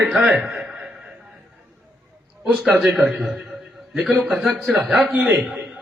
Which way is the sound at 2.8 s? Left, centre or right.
Centre.